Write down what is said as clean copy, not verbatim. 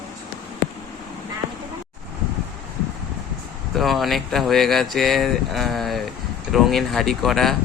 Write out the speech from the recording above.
তো অনেকটা হয়ে গেছে রঙিন হাঁড়ি করা।